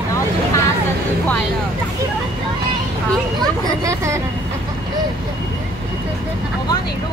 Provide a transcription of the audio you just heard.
然后祝他生日快乐。好，我帮你录。